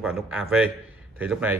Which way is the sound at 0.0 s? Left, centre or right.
Centre.